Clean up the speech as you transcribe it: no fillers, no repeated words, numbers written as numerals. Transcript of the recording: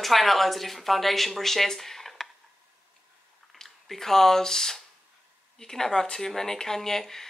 I'm trying out loads of different foundation brushes because you can never have too many, can you?